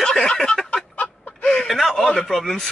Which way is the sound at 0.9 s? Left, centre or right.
Left.